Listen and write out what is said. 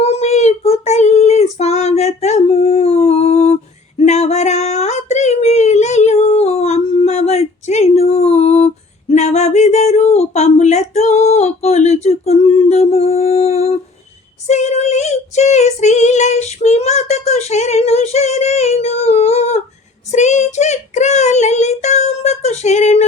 మీకు తల్లి స్వాగతము. నవరాత్రి వేళలో అమ్మ వచ్చెను, నవవిధ రూపములతో కొలుచుకుందుము. సిరులిచ్చే శ్రీలక్ష్మి మాతకు శరణు శరణు, శ్రీచక్ర లలితాంబకు శరణు.